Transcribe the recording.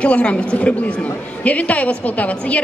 Кілограмів, це приблизно. Я вітаю вас, Полтава. Це є.